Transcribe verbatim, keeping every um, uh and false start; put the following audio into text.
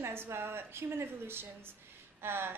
As well, human evolutions. Uh,